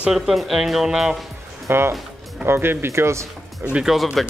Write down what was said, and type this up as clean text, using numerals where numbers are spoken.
Certain angle now, okay, because of the